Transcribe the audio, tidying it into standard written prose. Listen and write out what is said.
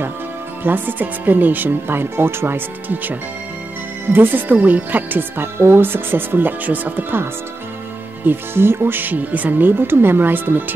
Plus its explanation by an authorized teacher. This is the way practiced by all successful lecturers of the past. If he or she is unable to memorize the material,